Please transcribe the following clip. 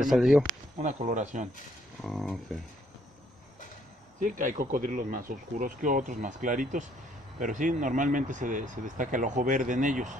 Salió. Una coloración. Ah, okay. Sí, que hay cocodrilos más oscuros que otros, más claritos, pero sí, normalmente se destaca el ojo verde en ellos.